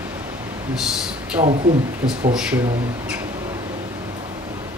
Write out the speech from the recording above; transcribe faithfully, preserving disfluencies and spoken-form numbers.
Ես կյանքում այդպես փորձ չէի անում։